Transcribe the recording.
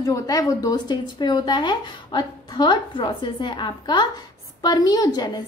जो होता है वो दो स्टेज पे होता है। और थर्ड प्रोसेस है आपका स्पर्मियोजेनेसिस।